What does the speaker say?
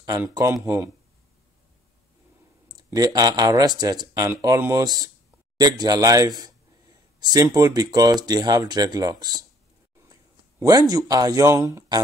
And come home. They are arrested and almost take their life simple because they have dreadlocks. When you are young and